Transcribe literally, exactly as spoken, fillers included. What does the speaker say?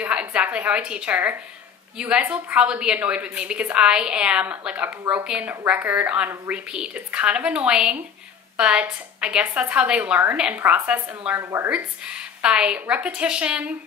Exactly how I teach her. You guys will probably be annoyed with me because I am like a broken record on repeat. It's kind of annoying, but I guess that's how they learn and process and learn words, by repetition.